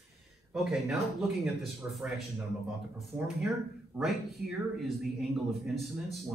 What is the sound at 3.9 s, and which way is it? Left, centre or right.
Speech, centre.